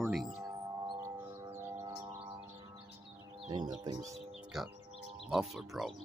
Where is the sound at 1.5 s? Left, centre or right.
Centre.